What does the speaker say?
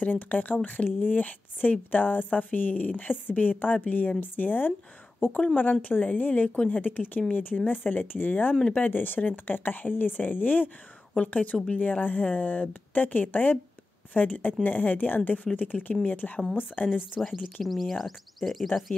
20 دقيقة ونخليه حتى يبدا صافي نحس به طاب ليا مزيان، وكل مرة نطلع عليه لا يكون هذيك الكمية ديال الماء سألت ليا. من بعد 20 دقيقة حليت عليه ولقيته بلي راه بدا كيطيب. في هاد الأثناء هادي نضيف له ديك الكمية الحمص، أنا زدت واحد الكمية إضافية.